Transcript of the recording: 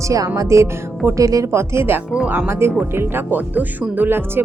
আমাদের হোটেলের পথে। দেখো আমাদের হোটেলটা কত সুন্দর লাগছে।